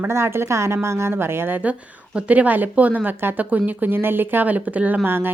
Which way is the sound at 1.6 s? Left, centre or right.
Right.